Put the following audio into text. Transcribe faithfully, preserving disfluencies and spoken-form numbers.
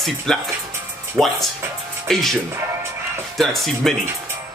See black, white, Asian. Then I see many.